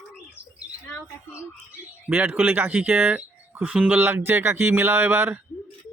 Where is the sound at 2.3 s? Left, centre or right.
Right.